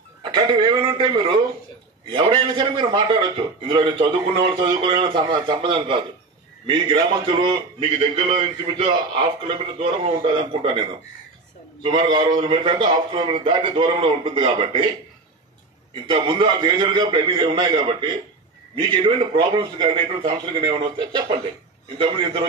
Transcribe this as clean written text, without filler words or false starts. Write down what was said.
అట్లాంటివి ఏమైనా ఉంటే మీరు ఎవరైనా సరే మీరు మాట్లాడచ్చు. ఇందులో చదువుకున్న వాళ్ళు చదువుకునే సంబంధం కాదు. మీ గ్రామస్తులు మీకు దగ్గరలో ఇంచుమించు హాఫ్ కిలోమీటర్ దూరంలో ఉంటుంది అనుకుంటాను నేను. సుమారు 600 మీటర్లు అంటే హాఫ్ కిలోమీటర్ దాటి దూరంలో ఉంటుంది కాబట్టి, ఇంతకు ముందు ఆ చేశారు కాబట్టి అన్ని ఉన్నాయి కాబట్టి మీకు ఎటువంటి ప్రాబ్లమ్స్ కానీ ఎటువంటి సమస్యలు కానీ ఏమైనా వస్తే చెప్పండి. ఇంతకుముందు ఇంత.